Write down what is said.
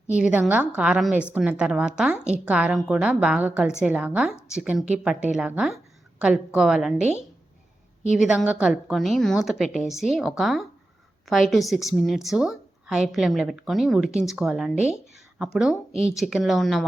ఈ విధంగా కారం వేసుకున్న తర్వాత ఈ కారం కూడా బాగా కలిసేలాగా చికెన్కి పట్టేలాగా కలుపుకోవాలండి. ఈ విధంగా కలుపుకొని మూత పెట్టేసి ఒక 5 to 6 minutes high ఫ్లేమ్లో పెట్టుకొని ఉడికించుకోవాలండి. అప్పుడు ఈ చికెన్లో ఉన్న